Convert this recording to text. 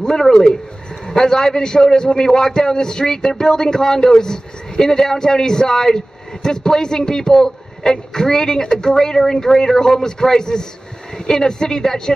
Literally. As Ivan showed us when we walked down the street, they're building condos in the downtown east side, displacing people and creating a greater and greater homeless crisis in a city that should